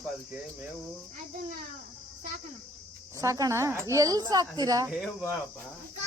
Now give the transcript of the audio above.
ಅದಕ್ಕೆ ಮೇವು. ಅದನ್ನ ಸಾಕಣ. ಸಾಕಣ? ಎಲ್ಲಿ ಸಾಕ್ತೀರಾ? ಮೇವು ಬಾಳಪ್ಪ.